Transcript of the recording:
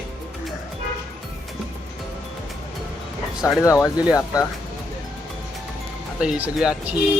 10:30 वाजलेले आता. आता ही सगळी आजची.